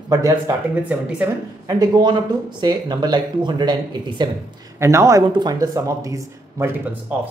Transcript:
But they are starting with 77 and they go on up to say number like 287. And now I want to find the sum of these multiples of.